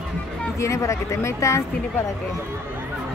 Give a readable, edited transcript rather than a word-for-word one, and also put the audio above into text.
Y tiene para que te metas, tiene para que...